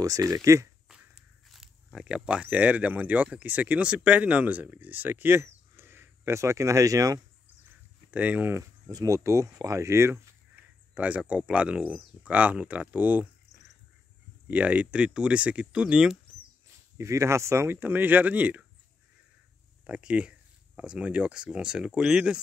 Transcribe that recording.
Vocês aqui. Aqui a parte aérea da mandioca, que isso aqui não se perde não, meus amigos. Isso aqui, o pessoal aqui na região tem uns motor forrageiro, traz acoplado no carro, no trator. E aí tritura isso aqui tudinho e vira ração e também gera dinheiro. Tá aqui as mandiocas que vão sendo colhidas.